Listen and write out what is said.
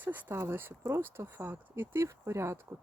Це сталося, просто факт. І ти в порядку.